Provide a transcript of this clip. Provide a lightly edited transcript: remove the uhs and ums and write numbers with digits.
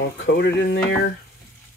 All coated in there.